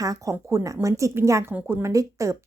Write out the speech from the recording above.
ของคุณอะเหมือนจิตวิญญาณของคุณมันได้เติบ